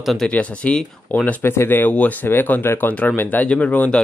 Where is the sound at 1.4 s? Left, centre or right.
Left.